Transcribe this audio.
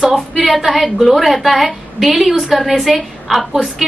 Soft भी रहता है, ग्लो रहता है। डेली यूज करने से आपको स्किन।